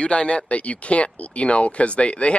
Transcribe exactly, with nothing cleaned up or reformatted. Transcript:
Dinette that you can't, you know, because they, they